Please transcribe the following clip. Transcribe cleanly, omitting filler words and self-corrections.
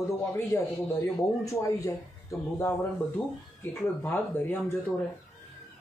બધું ઓગળી જાય તો દરિયો બહુ ઊંચો આવી જાય, તો મૃદાવરણ બધું કેટલો ભાગ દરિયામાં જતો રહે.